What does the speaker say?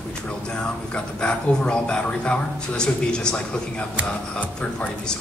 We drill down, we've got the overall battery power. So this would be just like hooking up a third-party piece of